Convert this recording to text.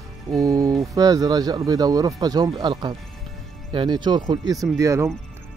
وفاز الرجاء البيضاوي رفقتهم بألقاب، يعني تورخوا الاسم ديالهم.